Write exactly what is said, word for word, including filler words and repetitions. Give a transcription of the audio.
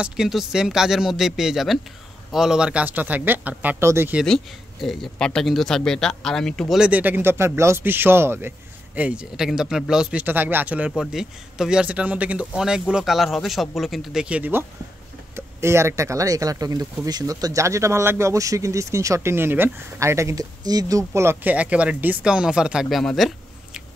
কিন্তু সেম কাজের মধ্যেই পেয়ে যাবেন, অল ওভার কাজটা থাকবে। আর পাটটাও দেখিয়ে দিই, এই যে পাটটা কিন্তু থাকবে এটা। আর আমি একটু বলে দিই, এটা কিন্তু আপনার ব্লাউজ পিস সহ হবে। এই যে এটা কিন্তু আপনার ব্লাউজ পিসটা থাকবে আঁচলের পর দিয়ে। তো ভিউয়ার্স, এটার মধ্যে কিন্তু অনেকগুলো কালার হবে, সবগুলো কিন্তু দেখিয়ে দিব। তো এই আরেকটা কালার, এই কালারটাও কিন্তু খুবই সুন্দর। তো যার যেটা ভালো লাগবে অবশ্যই কিন্তু স্ক্রিনশটটি নিয়ে নেবেন। আর এটা কিন্তু ঈদ উপলক্ষে একেবারে ডিসকাউন্ট অফার থাকবে আমাদের।